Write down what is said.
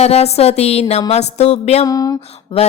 Saraswati నమస్తుభ్యం.